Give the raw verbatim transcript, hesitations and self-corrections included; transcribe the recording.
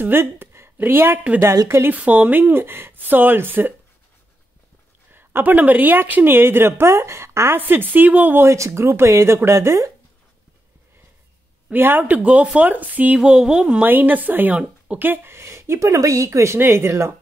With react with alkali forming salts. அப்போ நம்ம reaction எழுதுறப்ப acid COOH குரூப்பை எழுதக்கூடாது. We have to go for C O O minus ion. Okay, இப்போ நம்ம ஈக்குவேஷனை எழுதிடலாம்.